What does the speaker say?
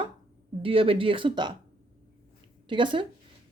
D by ডিএক্সও তা, ঠিক আছে?